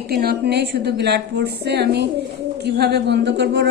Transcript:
একটি নখ নেই, শুধু ব্লাড পড়ছে। আমি কিভাবে বন্ধ করব?